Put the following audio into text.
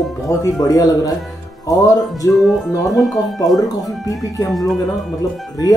बहुत ही बढ़िया लग रहा है। और जो normal coffee, powder coffee P P के हम लोग है ना, मतलब रियल।